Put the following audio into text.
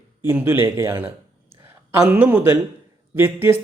ഇന്ദുലേഖയാണ്. അന്നു മുതൽ വ്യത്യസ്ത.